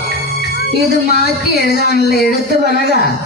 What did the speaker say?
ഇത് മാറ്റി എഴുതാനുള്ള എഴുത്ത് പലക.